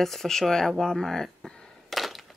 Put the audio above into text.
That's for sure at Walmart.